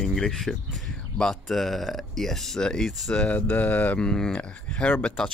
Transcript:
English, but yes, it's the herb.